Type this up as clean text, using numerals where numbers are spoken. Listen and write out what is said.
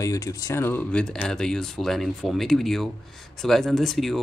YouTube channel with another useful and informative video. So guys, in this video